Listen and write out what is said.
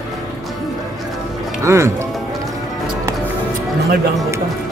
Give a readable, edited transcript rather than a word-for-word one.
Mangal ba ang buto?